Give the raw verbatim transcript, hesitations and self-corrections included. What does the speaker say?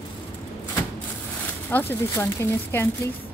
Also this one, can you scan please?